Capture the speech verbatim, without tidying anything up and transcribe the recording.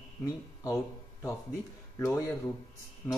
Me out of the lower roots. No.